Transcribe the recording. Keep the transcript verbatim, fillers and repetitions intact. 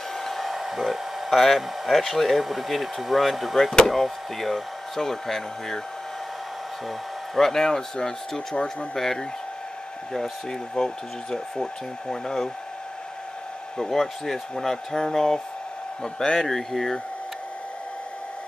But I am actually able to get it to run directly off the uh, solar panel here. So right now it's uh, still charging my battery. You guys see the voltage is at fourteen point oh. But watch this, when I turn off my battery here,